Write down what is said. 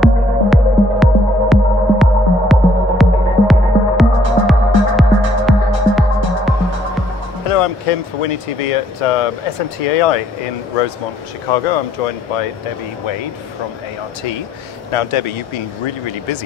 Hello, I'm Kim for Winnie TV at SMTAI in Rosemont, Chicago. I'm joined by Debbie Wade from ART. Now, Debbie, you've been really, really busy.